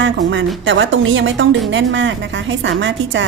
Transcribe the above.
างของมัน แต่ว่าตรงนี้ยังไม่ต้องดึงแน่นมากนะคะ ให้สามารถที่จะ